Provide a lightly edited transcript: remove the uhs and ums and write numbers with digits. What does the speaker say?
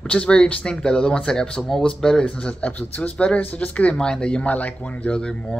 Which is very interesting that the other one said episode 1 was better, this one says episode 2 is better. So just keep in mind that you might like one or the other more.